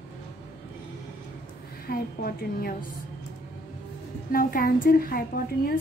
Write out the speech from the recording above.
Hypotenuse. Now cancel hypotenuse.